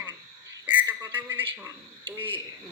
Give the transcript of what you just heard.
একটা কথা বলি শোন, তুই।